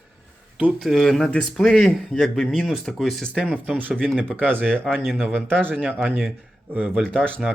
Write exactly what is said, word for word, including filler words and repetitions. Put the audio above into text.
Тут е, на дисплеї якби мінус такої системи в тому, що він не показує ані навантаження, ані е, вольтаж на.